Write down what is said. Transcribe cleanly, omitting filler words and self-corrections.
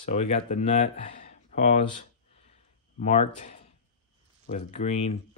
So we got the nut pause marked with green.